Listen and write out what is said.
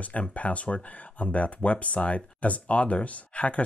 and password on that website as others. Hackers